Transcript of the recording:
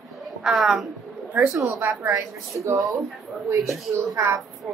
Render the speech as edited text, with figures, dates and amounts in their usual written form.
Personal vaporizers to go, which will have